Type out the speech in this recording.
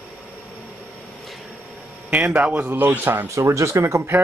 And that was the load time. So we're just going to compare